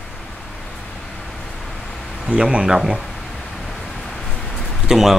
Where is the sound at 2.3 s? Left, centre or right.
Right.